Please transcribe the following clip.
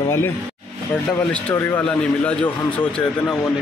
वाले, पर double storey वाला नहीं मिला जो हम सोच रहे थे ना, वो नहीं।